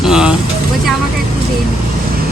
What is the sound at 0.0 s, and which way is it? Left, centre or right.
Vehicle, centre.